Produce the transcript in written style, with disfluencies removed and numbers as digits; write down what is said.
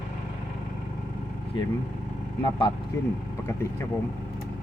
เข็มหน้าปัดขึ้นปกติครับผม